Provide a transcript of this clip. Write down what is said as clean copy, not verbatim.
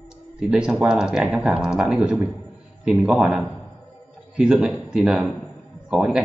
Thì đây xem qua là cái ảnh tham khảo mà bạn ấy gửi cho mình. Thì mình có hỏi là khi dựng ấy thì là có những ảnh.